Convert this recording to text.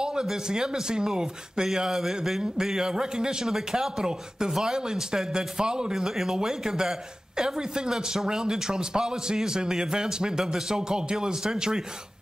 All of this, the embassy move, the recognition of the Capitol, the violence that followed in the wake of that, everything that surrounded Trump's policies and the advancement of the so-called deal of the century,